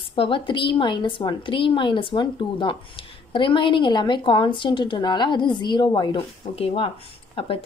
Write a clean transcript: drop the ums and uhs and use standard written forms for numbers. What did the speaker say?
Power 3 minus 1, 3 minus 1 2 தான். Remaining எல்லாமே கான்ஸ்டன்ட்ன்றனால அது 0 ஆகிடும். ஓகேவா? அப்போ.